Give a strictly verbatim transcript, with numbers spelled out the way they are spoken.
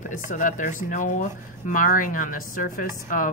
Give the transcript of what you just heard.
Is so that there's no marring on the surface of.